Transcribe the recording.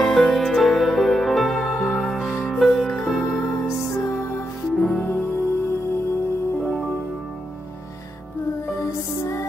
You all because of me. Blessed.